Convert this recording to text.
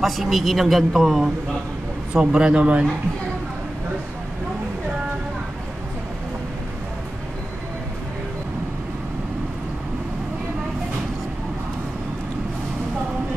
Pa si Mickey ng ganito. Sobra naman.